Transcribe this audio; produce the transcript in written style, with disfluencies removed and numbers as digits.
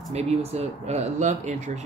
Maybe it was a love interest.